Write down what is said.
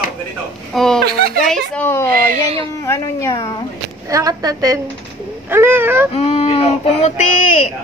Oh, guys, oh, yan yung ano niya. Angat natin. Ala. Pumuti.